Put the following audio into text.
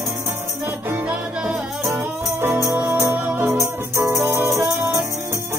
泣きながら。